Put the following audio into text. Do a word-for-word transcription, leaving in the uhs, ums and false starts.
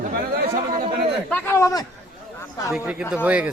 বিক্রি কিন্তু হয়ে গেছে।